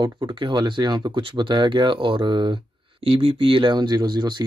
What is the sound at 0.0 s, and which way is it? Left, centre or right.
Speech, right.